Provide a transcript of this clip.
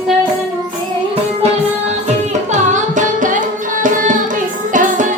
ಸೇವಿಪನಾಗಿ ಪಾಪ ಕರ್ಮವ ಬಿಟ್ಟವನಾಗಿ.